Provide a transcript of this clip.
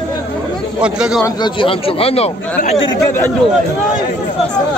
ونتلاقاو عند فاتحة نمشيو بحالنا. عند الركاب عنده.